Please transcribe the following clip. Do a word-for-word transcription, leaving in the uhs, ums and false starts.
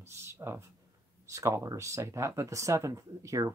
Of scholars say that, but the seventh here.